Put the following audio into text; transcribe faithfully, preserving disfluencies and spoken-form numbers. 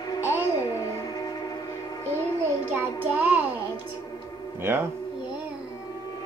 Alien. Alien got dead. Yeah? Yeah.